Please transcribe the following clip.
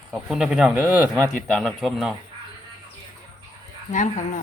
ขอบคุณนะพี่น้องเด้อที่มาติดตามรับชมเนาะ งามข้างนอก